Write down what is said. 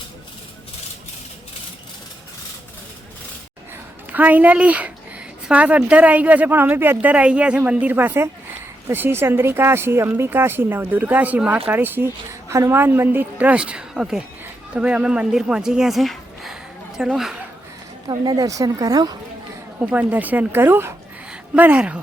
Finally શ્વાસ અધ્ધર આવી ગયો છે, પણ અમે બી અધ્ધર આવી ગયા છે મંદિર પાસે. તો શ્રી ચંદ્રિકા, શ્રી અંબિકા, શ્રી નવદુર્ગા, શ્રી મહાકાળી, શ્રી હનુમાન મંદિર ટ્રસ્ટ. ઓકે, તો ભાઈ, અમે મંદિર પહોંચી ગયા છે. ચલો, તમને દર્શન કરાવું, હું પણ દર્શન કરું. બના રહો.